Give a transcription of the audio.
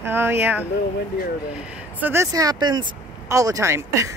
Oh, yeah. A little windier than... So this happens all the time.